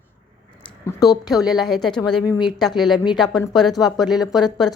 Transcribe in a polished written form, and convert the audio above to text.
टोप ठेवलेला आहे, त्याच्यामध्ये मी मीठ टाकलेलं आहे. मीठ आपण परत वापरलेलं परत परत.